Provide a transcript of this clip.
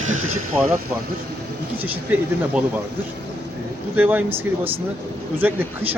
Bir çeşit baharat vardır. İki çeşit de Edirne balı vardır. Bu Devai misk helvasını özellikle kış